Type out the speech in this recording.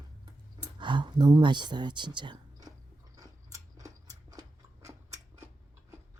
아우, 너무 맛있어요, 진짜.